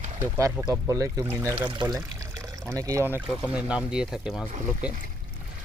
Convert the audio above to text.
কেউ কার্পো কাপ বলে, কেউ মিনার কাপ বলে, অনেকেই অনেক রকমের নাম দিয়ে থাকে মাছগুলোকে।